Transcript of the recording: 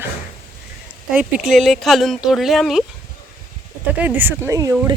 काही पिकलेले खालून तोडले आम्ही, आता काही दिसत नाही एवढे.